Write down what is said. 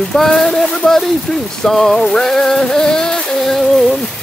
Find everybody's drinks all round.